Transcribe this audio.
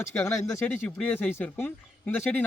வச்சுக்கோங்களேன். இந்த செடி இப்படியே சைஸ் இருக்கும். இந்த செடி.